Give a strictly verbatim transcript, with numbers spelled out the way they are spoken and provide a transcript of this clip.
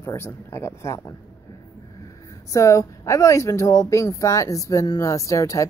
Person. I got the fat one. So I've always been told being fat has been a stereotype.